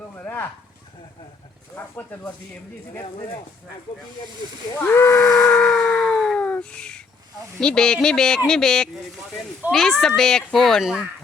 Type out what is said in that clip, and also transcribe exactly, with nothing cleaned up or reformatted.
ลงเลยนะ ครับก็จรวด บี เอ็ม ยี่สิบเอ็ดนี่ มีเบรกมีเบรกมีเบรก ดิสเบรกปุ่น.